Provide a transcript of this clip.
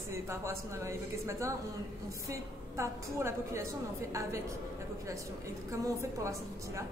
C'est par rapport à ce qu'on avait évoqué ce matin, on fait pas pour la population, mais on fait avec la population. Et comment on fait pour avoir cet outil-là?